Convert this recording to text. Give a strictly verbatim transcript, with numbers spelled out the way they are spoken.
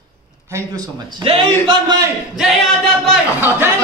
Thank you so much. Jai Irfan Bhai, Jai Azad Bhai, Jai.